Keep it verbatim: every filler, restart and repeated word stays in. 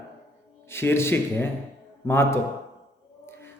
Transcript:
ಶೀರ್ಷಿಕೆ ಮಾತು.